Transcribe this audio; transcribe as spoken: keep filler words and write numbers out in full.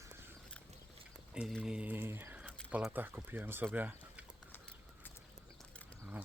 I po latach kupiłem sobie.